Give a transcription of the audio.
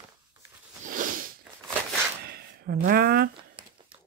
Voilà.